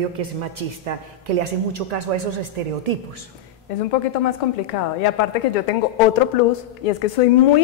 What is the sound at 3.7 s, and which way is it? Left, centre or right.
A woman's voice, left.